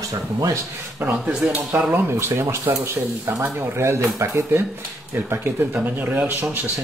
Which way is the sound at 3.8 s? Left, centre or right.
Right.